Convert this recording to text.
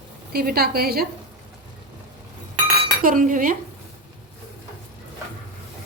ती बी टाकूया ह्याच्यात, करून घेऊया.